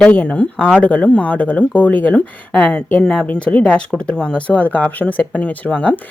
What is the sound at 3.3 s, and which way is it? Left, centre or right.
A woman's voice, left.